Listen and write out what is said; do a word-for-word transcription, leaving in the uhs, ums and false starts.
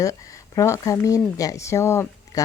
เพราะขมิ้นจะชอบ